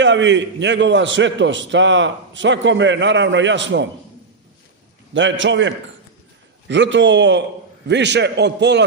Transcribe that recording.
Objavi njegova svetost, a svakome je naravno jasno da je čovjek žrtvovao više od pola.